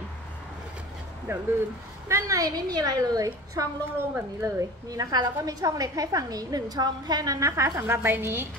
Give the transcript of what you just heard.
เดี๋ยวลืม ด้านในไม่มีอะไรเลย ช่องโล่งๆแบบนี้เลยนี่นะคะ แล้วก็มีช่องเล็กให้ฝั่งนี้1ช่องแค่นั้นนะคะสำหรับใบนี้